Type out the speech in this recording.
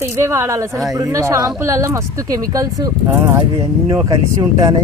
ఇవే వాడాలి అసలు. ఇప్పుడున్న షాంపూలలో మస్తు కెమికల్స్. అవి ఎన్నో కలిసి ఉంటాయి.